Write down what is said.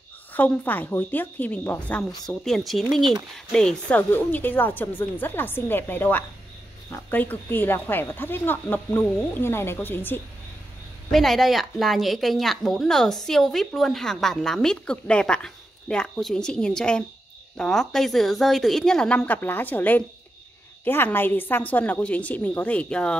Không phải hối tiếc khi mình bỏ ra một số tiền 90.000 để sở hữu những cái giò trầm rừng rất là xinh đẹp này đâu ạ. Cây cực kỳ là khỏe và thắt hết ngọn mập nú như này này cô chú anh chị. Bên này đây ạ là những cây nhạn 4N siêu VIP luôn, hàng bản lá mít cực đẹp ạ. Đây ạ, cô chú anh chị nhìn cho em. Đó, cây rơi từ ít nhất là 5 cặp lá trở lên. Cái hàng này thì sang xuân là cô chú anh chị mình có thể